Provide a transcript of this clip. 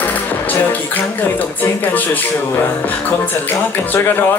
เจอกี่ครั้งเคยต้องเถียงกันชัวร์ๆคงทะเลาะกัน ช่วยกันร้อง